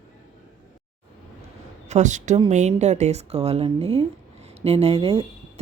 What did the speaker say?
First main dot వేసుకోవాలండి. నేనైతే.